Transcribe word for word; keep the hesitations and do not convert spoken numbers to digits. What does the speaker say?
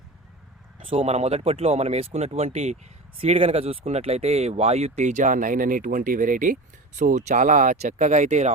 So మన మొదటి పట్టులో మనం వేసుకున్నటువంటి సీడ్ కనుక చూసుకున్నట్లయితే వాయు తేజ నైన్ అనేటువంటి వెరైటీ. సో చాలా చక్కగా అయితే.